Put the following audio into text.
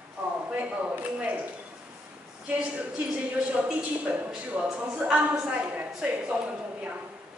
因为晋升优秀地区本部是我从事安木赛以来最终的目标。